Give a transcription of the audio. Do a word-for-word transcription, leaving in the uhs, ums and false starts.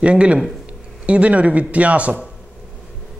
എങ്കിലും ഇതിനൊരു വ്യത്യാസം.